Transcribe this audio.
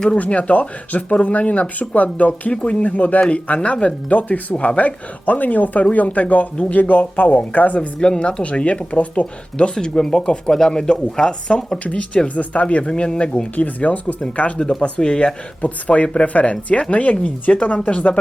Wyróżnia to, że w porównaniu na przykład do kilku innych modeli, a nawet do tych słuchawek, one nie oferują tego długiego pałąka, ze względu na to, że je po prostu dosyć głęboko wkładamy do ucha. Są oczywiście w zestawie wymienne gumki, w związku z tym każdy dopasuje je pod swoje preferencje. No i jak widzicie, to nam też zapewnia